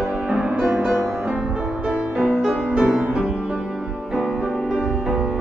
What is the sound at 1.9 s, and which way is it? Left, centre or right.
Music, centre.